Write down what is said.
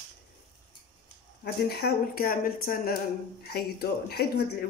غادي نحاول كامل نحيدو هاد.